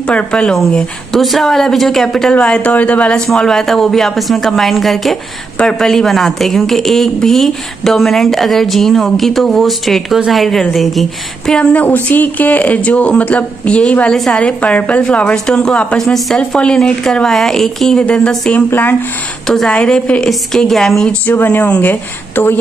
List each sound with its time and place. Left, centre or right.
0.0 s speech: centre
2.3 s speech: centre
11.8 s speech: left; by 14.4 s centre
14.4 s speech: centre
16.0 s speech: centre
18.7 s speech: left
19.4 s speech: centre
21.3 s speech: left
22.3 s speech: left